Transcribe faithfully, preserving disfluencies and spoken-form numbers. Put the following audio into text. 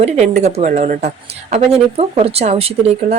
ഒരു രണ്ട് കപ്പ് വെള്ളമാണ് കേട്ടോ. അപ്പോൾ ഞാനിപ്പോൾ കുറച്ച് ആവശ്യത്തിലേക്കുള്ള.